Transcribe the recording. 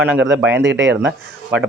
பயந்துக்கிட்டே இருந்தேன். பட்.